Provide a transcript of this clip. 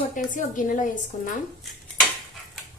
కొట్టేసి ఒక గిన్నెలో వేసుకుందాం.